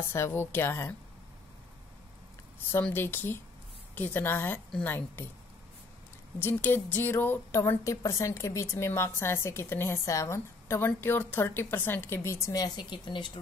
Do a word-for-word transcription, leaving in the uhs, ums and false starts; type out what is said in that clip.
है वो क्या है, सम देखिए कितना है नाइन्टी। जिनके zero twenty percent के बीच में मार्क्स हैं ऐसे कितने हैं सेवन, ट्वेंटी और थर्टी परसेंट के बीच में ऐसे कितने स्टूडेंट।